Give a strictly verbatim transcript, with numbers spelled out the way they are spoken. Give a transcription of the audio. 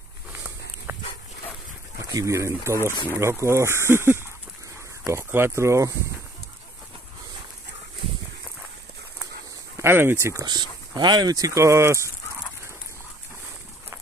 Aquí vienen todos como locos. Los cuatro. ¡Hala, mis chicos! ¡Hala, mis chicos!